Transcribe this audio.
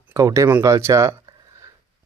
कवठेमहांकाळच्या.